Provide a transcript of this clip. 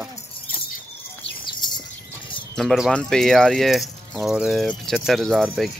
Number 1 पे ये आ रही है और 75,000 रुपये।